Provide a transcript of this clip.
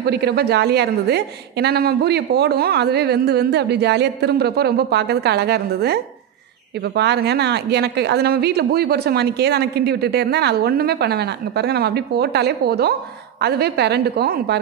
பொரிக்கிறப்ப ஜாலியாக இருந்தது. ஏன்னா நம்ம பூரியை போடுவோம், அதுவே வெந்து வெந்து அப்படி ஜாலியாக திரும்புகிறப்போ ரொம்ப பார்க்கறதுக்கு அழகாக இருந்தது. இப்போ பாருங்கள், நான் எனக்கு அது நம்ம வீட்டில் பூரி பொரிச்ச மணிக்கே நான் கிண்டி விட்டுட்டே இருந்தேன். நான் அது ஒன்றுமே பண்ண வேணாம். இங்கே பாருங்கள், நம்ம அப்படி போட்டாலே போதும், அதுவே பிறண்டுக்கும். இங்கே பாருங்கள்.